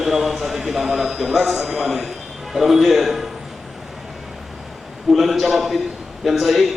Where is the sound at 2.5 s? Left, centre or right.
Centre.